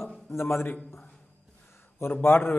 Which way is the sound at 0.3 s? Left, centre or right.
Left.